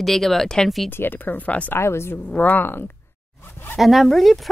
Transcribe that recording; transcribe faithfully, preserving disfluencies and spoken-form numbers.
Dig about ten feet to get to permafrost. I was wrong. And I'm really proud.